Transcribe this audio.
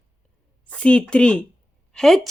C3H.